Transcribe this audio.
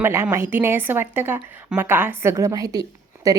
मला माहिती नाही असं वाटतं का? माका सगळं माहिती. तरी.